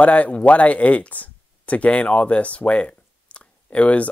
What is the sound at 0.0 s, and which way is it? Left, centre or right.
Speech, left.